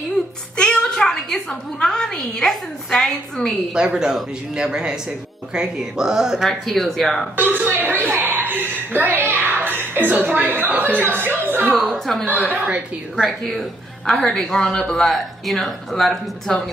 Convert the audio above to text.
You still trying to get some punani. That's insane to me. Clever though, because you never had sex with a crackhead. What? Crack kills, y'all. Rehab. Now. It's a prank. Who told me what? Crack kills. Crack kills. I heard they growing up a lot. You know, a lot of people told me.